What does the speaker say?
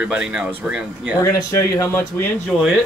Everybody knows. We're going to, yeah. We're going to show you how much we enjoy it.